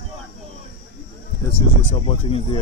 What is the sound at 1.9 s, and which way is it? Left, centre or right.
Speech, left.